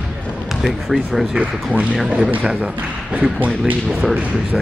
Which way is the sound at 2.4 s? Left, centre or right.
Right.